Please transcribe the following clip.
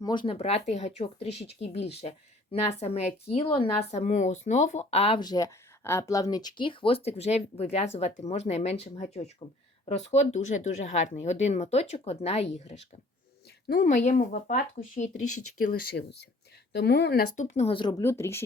Можна брати гачок трішечки більше на саме тіло, на саму основу, а вже плавнички, хвостик вже вив'язувати можна і меншим гачочком. Розход дуже-дуже гарний. Один моточок, одна іграшка. Ну, в моєму випадку ще й трішечки лишилося. Тому наступного зроблю трішечки.